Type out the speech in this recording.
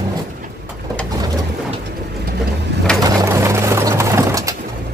(no speech)